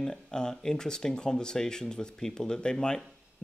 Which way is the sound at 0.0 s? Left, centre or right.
Centre.